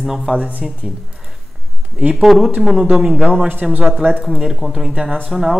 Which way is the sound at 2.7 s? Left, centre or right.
Centre.